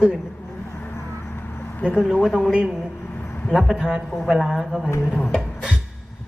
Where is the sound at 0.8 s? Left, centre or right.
Left.